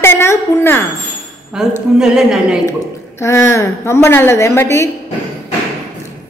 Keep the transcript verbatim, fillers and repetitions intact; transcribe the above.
என்ன புண்ணா? அது புண்ணெல்லாம் நல்லா இருக்கும். ஆ, ரொம்ப நல்லது. ஏன் பாட்டி?